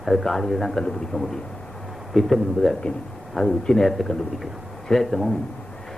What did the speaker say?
அது காலையில் தான் கண்டுபிடிக்க முடியும். பித்தம் என்பது அக்கினி, அது உச்சி நேரத்தை கண்டுபிடிக்கலாம். சிலேத்தமும்.